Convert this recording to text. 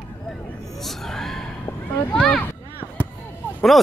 Sorry. Well, no.